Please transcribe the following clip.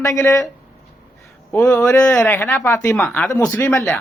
ഉണ്ടെങ്കിൽ ഒരു രഹന ഫാത്തിമ, അത് മുസ്ലിമല്ല.